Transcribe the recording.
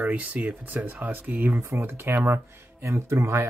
Barely see if it says Huskee, even from with the camera and through my